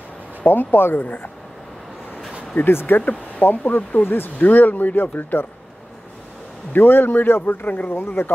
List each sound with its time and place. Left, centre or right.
0.5 s a man's voice: left
1.0 s speech: left
2.6 s speech: left
3.0 s speech: left
3.4 s a man's voice: left
4.5 s speech: left
6.7 s a man's voice: left
7.6 s speech: left
8.2 s speech: left